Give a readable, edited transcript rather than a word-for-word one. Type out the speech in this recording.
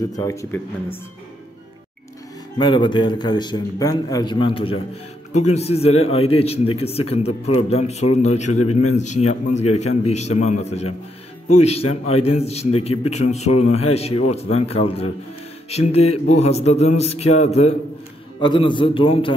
Takip etmeniz. Merhaba değerli kardeşlerim, ben Ercüment Hoca. Bugün sizlere aile içindeki sıkıntı, problem, sorunları çözebilmeniz için yapmanız gereken bir işlemi anlatacağım. Bu işlem aileniz içindeki bütün sorunu, her şeyi ortadan kaldırır. Şimdi bu hazırladığımız kağıdı adınızı, doğum